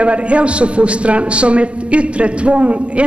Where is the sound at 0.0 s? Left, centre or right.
Right.